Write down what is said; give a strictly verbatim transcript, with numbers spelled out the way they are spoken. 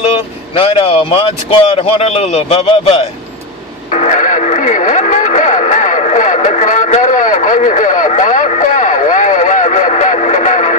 Night Owl, Mod Squad, Honolulu. Bye bye bye. One more time, Mod Squad, looking out that all, call yourself Mod Squad. Wow, wow, wow, wow, wow.